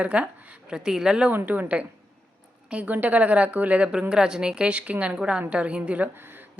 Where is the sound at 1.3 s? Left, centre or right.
Right.